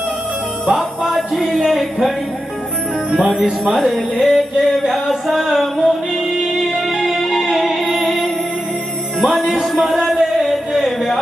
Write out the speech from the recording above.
बापाची लेखणी, मनी स्मरले जे व्यास मुनी, मनी स्मरले जे.